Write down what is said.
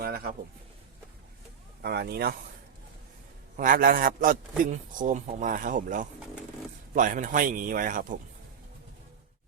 แล้วนะครับผม ประมาณนี้เนาะ งับแล้วนะครับ เราดึงโคมออกมาครับผมแล้ว ปล่อยให้มันห้อยอย่างนี้ไว้ครับผม